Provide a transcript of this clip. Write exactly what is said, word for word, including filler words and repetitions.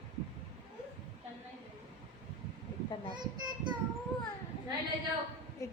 તને નહીં લઈ જાઉં. નહીં લઈ જાઉં.